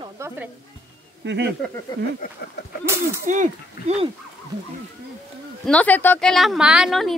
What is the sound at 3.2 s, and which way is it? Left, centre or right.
Speech, right.